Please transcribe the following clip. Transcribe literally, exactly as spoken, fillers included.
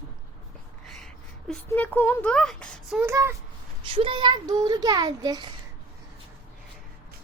Üstüne kondu. Sonra şuraya doğru geldi.